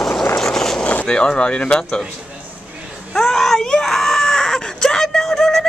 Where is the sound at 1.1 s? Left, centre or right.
Centre.